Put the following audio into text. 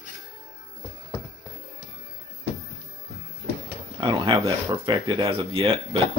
I don't have that perfected as of yet, but